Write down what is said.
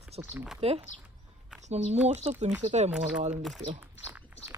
ちょっと待って。そのもう一つ見せたいものがあるんですよ。